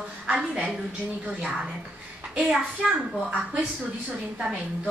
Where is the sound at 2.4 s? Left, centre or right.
Centre.